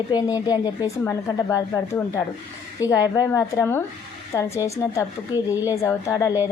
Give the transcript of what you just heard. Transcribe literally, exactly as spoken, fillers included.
అయిపోయింది ఏంటి అని చెప్పేసి మనకంట బాధపడుతూ ఉంటాడు. ఇక అబ్బాయి మాత్రము తను చేసిన తప్పుకి రియలైజ్ అవుతాడా లేదా.